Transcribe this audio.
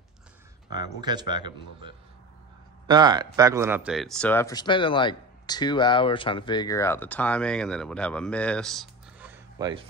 All right, we'll catch back up in a little bit. All right, back with an update. So after spending like 2 hours trying to figure out the timing, and then it would have a miss, like